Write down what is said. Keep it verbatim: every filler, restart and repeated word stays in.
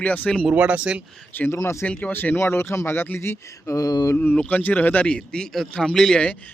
असेल, मुरबाड असेल, शेंद्रुण असेल किंवा शेनवा डोळखांब भागातली जी अ, लोकांची रहदारी आहे ती अ, थांबलेली आहे.